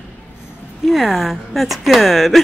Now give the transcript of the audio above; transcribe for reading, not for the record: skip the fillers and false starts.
Yeah, that's good.